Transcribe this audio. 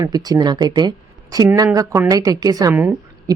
అనిపించింది నాకైతే. చిన్నంగా కొండ అయితే ఎక్కేసాము.